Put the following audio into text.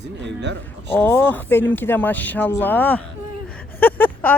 Sizin evler aşırı sıcak. Oh, benimki de maşallah.